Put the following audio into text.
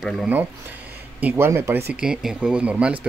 O no. Igual me parece que en juegos normales, pero